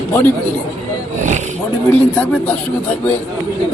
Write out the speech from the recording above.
Body building থাকবে, তার সঙ্গে থাকবে।